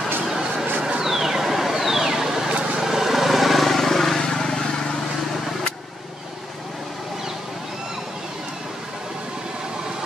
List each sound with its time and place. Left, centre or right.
0.3 s chatter: centre
1.0 s a sound: centre
2.8 s vehicle: centre